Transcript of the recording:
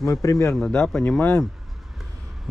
Мы примерно, да, понимаем.